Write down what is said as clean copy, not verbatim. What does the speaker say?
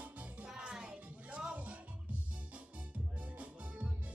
Five. Gulong.